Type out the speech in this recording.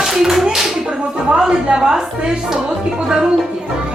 Іменинники приготували для вас теж солодкі подарунки.